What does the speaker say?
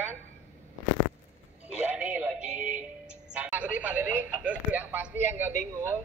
Iya nih lagi Pasti Pak Dedi, yang pasti yang nggak bingung.